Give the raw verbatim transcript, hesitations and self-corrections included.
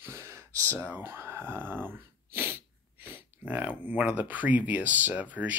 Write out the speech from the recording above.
So, um, uh, one of the previous uh, versions.